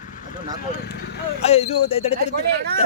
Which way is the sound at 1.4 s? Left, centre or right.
Left.